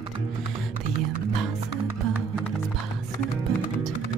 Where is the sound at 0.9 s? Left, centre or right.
Right.